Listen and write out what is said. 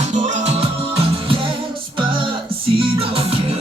Despacito.